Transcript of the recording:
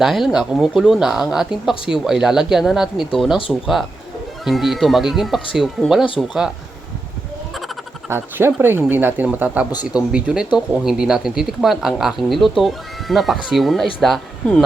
Dahil nga kumukulo na ang ating paksiw ay lalagyan na natin ito ng suka. Hindi ito magiging paksiw kung walang suka. At syempre hindi natin matatapos itong video na ito kung hindi natin titikman ang aking niluto na paksiw na isda.